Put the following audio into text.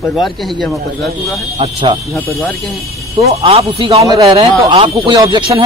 परिवार के हैं, ये हमारा परिवार पूरा है। अच्छा, यहाँ परिवार के हैं। तो आप उसी गांव में रह रहे हैं, तो आपको कोई ऑब्जेक्शन है?